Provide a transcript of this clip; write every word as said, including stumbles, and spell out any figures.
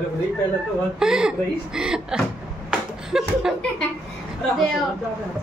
रही पहले तो बहुत रही।